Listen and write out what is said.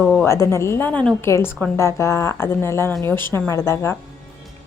ಅದನ್ನೆಲ್ಲ ನಾನು ಕೇಳಿಸ್ಕೊಂಡಾಗ, ಅದನ್ನೆಲ್ಲ ನಾನು ಯೋಚನೆ ಮಾಡಿದಾಗ.